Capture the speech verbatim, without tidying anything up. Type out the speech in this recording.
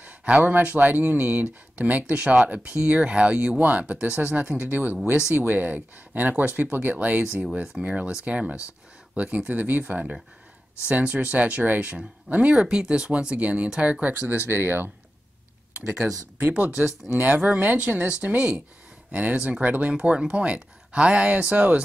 However much lighting you need to make the shot appear how you want. But this has nothing to do with WYSIWYG. And of course, people get lazy with mirrorless cameras looking through the viewfinder. Sensor saturation. Let me repeat this once again, the entire crux of this video, because people just never mention this to me, and it is an incredibly important point. High I S O is